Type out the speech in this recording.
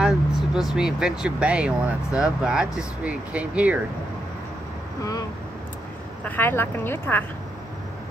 I'm supposed to be in Venture Bay and all that stuff, but I just really came here. So hi luck in Utah.